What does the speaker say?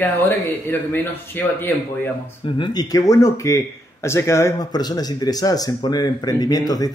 Ahora que es lo que menos lleva tiempo, digamos. Y qué bueno que haya cada vez más personas interesadas en poner emprendimientos de